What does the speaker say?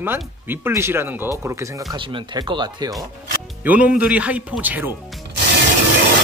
위플릿이라는 거 그렇게 생각하시면 될 것 같아요. 요놈들이 하이포 제로.